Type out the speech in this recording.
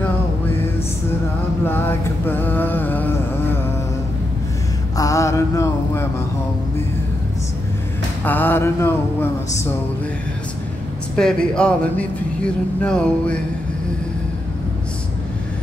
Know is that I'm like a bird. I don't know where my home is. I don't know where my soul is. 'Cause baby, all I need for you to know is.